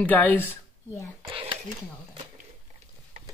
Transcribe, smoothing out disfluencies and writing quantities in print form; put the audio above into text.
Guys. Yeah, you can hold it.